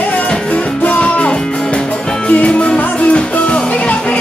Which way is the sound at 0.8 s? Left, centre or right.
Left.